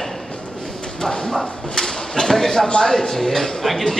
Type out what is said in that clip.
Ma che sa pare c'è? Anche.